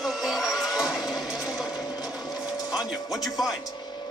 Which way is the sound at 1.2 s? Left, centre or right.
Centre.